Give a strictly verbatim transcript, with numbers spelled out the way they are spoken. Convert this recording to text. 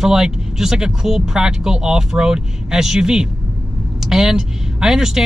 For like just like a cool practical off-road S U V. And I understand.